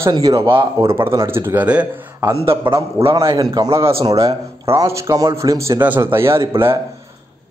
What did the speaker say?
Action ஹீரோவாக ஒரு படத்தில் நடிச்சிட்டு இருக்காரு. அந்த படம் உலகநாயகன் கமலஹாசனோட ராஜ் கமல் ஃபிலிம்ஸ் இன்டர்நேஷனல் தயாரிப்பில்.